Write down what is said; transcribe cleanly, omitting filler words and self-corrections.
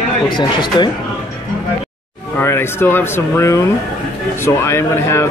Looks interesting. All right, I still have some room, so I am going to have